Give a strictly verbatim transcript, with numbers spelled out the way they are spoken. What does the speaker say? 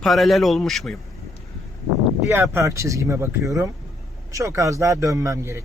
Paralel olmuş muyum? Diğer park çizgime bakıyorum. Çok az daha dönmem gerekiyor.